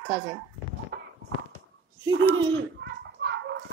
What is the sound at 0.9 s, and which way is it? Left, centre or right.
Walk, right.